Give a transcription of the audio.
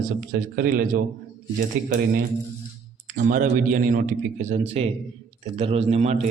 Subscribe કરી લેજો, જેથી કરીને અમારા વિડીયોની નોટિફિકેશન છે તે દરરોજને માટે.